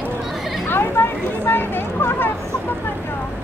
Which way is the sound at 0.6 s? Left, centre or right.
Left.